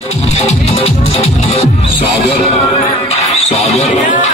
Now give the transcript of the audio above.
Sagar, Sagar.